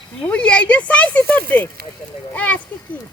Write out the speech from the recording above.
মুই এই যে চাইছি তোর দে। আজকে কি?